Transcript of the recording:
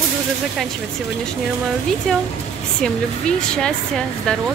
Буду уже заканчивать сегодняшнее мое видео. Всем любви, счастья, здоровья.